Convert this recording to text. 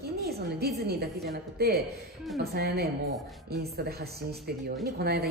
にそのディズニーだけじゃなくて、やっぱさやねもインスタで発信してるように、この間。